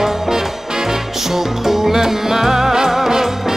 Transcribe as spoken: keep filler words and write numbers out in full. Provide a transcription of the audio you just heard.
So cool and mild.